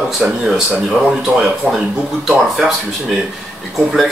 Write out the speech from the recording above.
Donc ça a mis vraiment du temps, et après on a mis beaucoup de temps à le faire parce que le film est complexe.